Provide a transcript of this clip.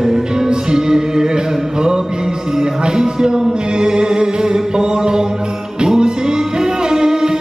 人生可比是海上的波浪，有时起。